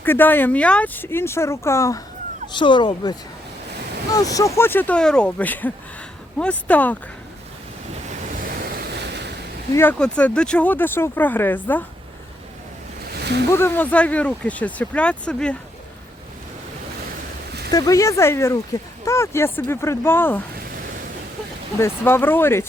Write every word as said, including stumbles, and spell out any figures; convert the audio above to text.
Кидає м'яч, інша рука що робить? Ну, що хоче, то і робить. Ось так. Як оце, до чого дійшов прогрес, да? Будемо зайві руки ще чіпляти собі. В тебе є зайві руки? Так, я собі придбала. Десь в Аврорі.